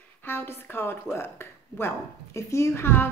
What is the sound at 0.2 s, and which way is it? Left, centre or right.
Speech, left.